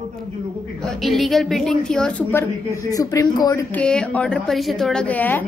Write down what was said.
Illegal building थी और supreme court के ऑर्डर पर इसे तोड़ा गया है।